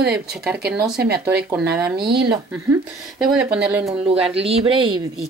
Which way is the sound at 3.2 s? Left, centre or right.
Centre.